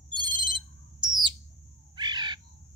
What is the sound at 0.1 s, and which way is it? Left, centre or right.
Ringtone, centre.